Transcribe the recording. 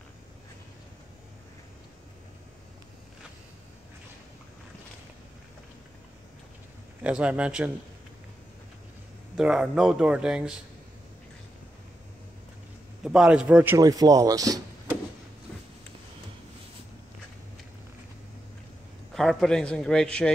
As I mentioned, there are no door dings. The body's virtually flawless. Carpeting's in great shape.